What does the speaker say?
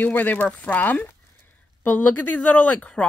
Where they were from. But look at these little like